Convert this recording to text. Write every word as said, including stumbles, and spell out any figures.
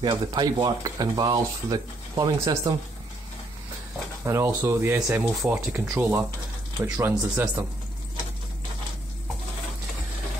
We have the pipework and valves for the plumbing system, and also the S M O forty controller which runs the system.